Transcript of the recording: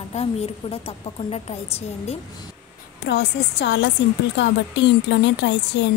మీరు కూడా తప్పకుండా ట్రై చేయండి. ప్రాసెస్ చాలా సింపుల్ కాబట్టి ఇంట్లోనే ట్రై చేయండి.